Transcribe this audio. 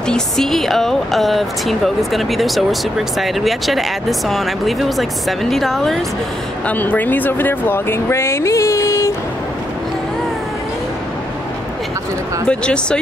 The CEO of Teen Vogue is gonna be there, so we're super excited. We actually had to add this on. I believe it was like $70. Raimy's over there vlogging. Raimy! But just so